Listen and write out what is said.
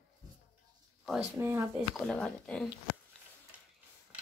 और इसमें यहाँ पे इसको लगा देते हैं।